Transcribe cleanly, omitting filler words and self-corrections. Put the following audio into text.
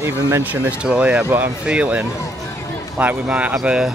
Even mentioned this to Aleeyah, but I'm feeling like we might have a